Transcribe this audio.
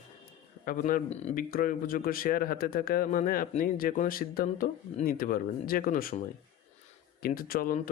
আপনার বিক্রয় উপযোগ্য শেয়ার হাতে থাকা মানে আপনি যে কোনো সিদ্ধান্ত নিতে পারবেন যে কোনো সময়, কিন্তু চলন্ত।